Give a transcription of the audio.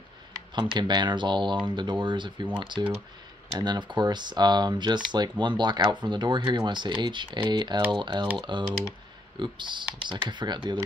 pumpkin banners all along the doors if you want to. And then of course, just like one block out from the door here, you want to say HALLO. Oops, looks like I forgot the other